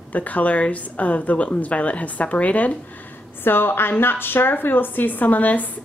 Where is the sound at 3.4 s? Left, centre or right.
Left.